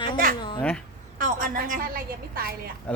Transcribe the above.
อาจารย์ นะ เอาอันนั้นไง อะไรยังไม่ตายเลยอะ